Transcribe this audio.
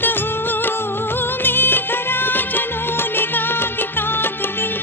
ಮೇಘರಾಜನೋಲೆಗಾಗಿ ಕಾದು.